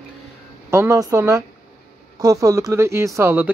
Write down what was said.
Ondan sonra kuaförlükleri iyi sağladık.